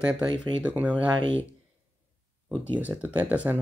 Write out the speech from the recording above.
30 riferito come orari. Oddio, 7:30 saranno.